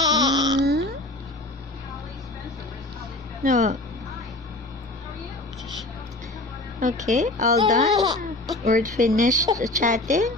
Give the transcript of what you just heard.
No. Okay, all done. We're finished chatting.